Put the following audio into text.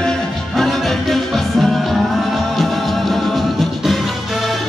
Para ver qué pasará.